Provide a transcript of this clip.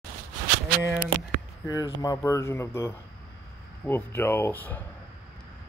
And here's my version of the wolf jaws.